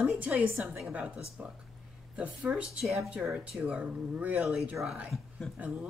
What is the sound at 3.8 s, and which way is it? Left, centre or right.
Speech, right.